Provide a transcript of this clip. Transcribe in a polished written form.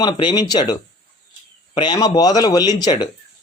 ప్రేమించాడు, ప్రేమ బోధలు వల్లించాడు.